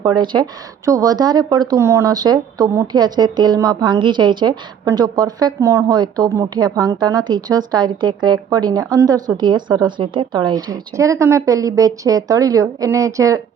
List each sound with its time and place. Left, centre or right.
0.2 s speech: centre